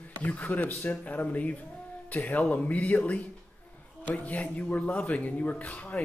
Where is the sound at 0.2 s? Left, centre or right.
Left.